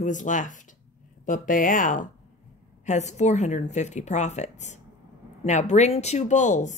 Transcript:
Who is left, but Baal has 450 prophets. Now bring two bulls.